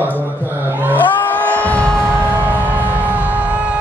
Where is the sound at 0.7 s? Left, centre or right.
Right.